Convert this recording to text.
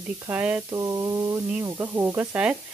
दिखाया तो नहीं होगा, होगा शायद।